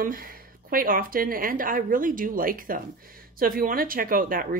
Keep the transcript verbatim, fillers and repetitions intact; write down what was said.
quite often, and I really do like them. So if you want to check out that